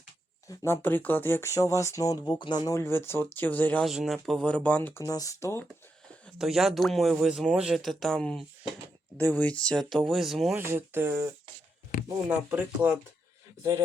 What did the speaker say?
Наприклад, якщо у вас ноутбук на 0% заряджений, повербанк на 100, то я думаю, ви зможете там дивитися, то ви зможете, ну, наприклад, зарядити.